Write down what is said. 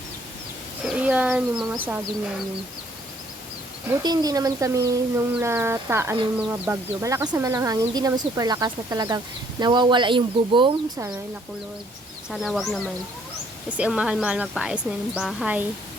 So, iyan yung mga saging namin. Buti hindi naman kami nung nataan ng mga bagyo. Malakas naman ang hangin. Hindi naman super lakas na talagang nawawala yung bubong. Sana, naku Lord. Sana wag naman. Kasi ang mahal-mahal magpaayos na ng bahay.